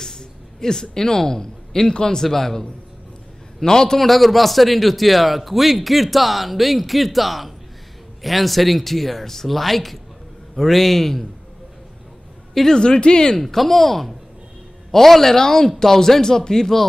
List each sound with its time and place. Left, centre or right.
0.0 s a man's voice: centre
4.0 s a man's voice: centre
12.6 s speech: left
13.4 s speech: centre